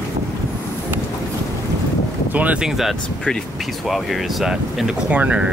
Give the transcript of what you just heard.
So one of the things that's pretty peaceful out here is that in the corner